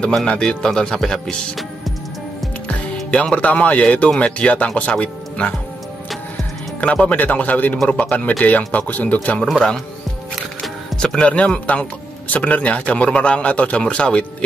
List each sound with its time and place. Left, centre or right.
0.1 s speech: centre
3.1 s speech: left
6.8 s speech: left
7.9 s speech: centre
8.3 s speech: left
9.4 s speech: centre
11.0 s speech: centre
11.2 s speech: left